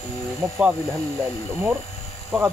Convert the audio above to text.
ومو فاضي لهالأمور. فقط.